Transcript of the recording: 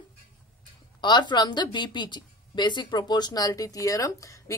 Or from the BPT, basic proportionality theorem, we